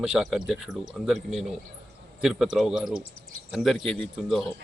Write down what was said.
శాఖ అధ్యక్షుడు అందరికీ నేను తిరుపతిరావు గారు అందరికీ ఏదైతుందో.